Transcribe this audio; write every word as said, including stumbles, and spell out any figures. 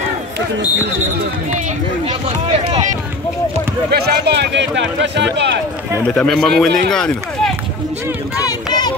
Pressure ball, Nathan. Pressure ball. You better remember me when they gone, you know.